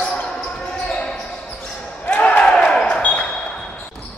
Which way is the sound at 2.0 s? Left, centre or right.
Left.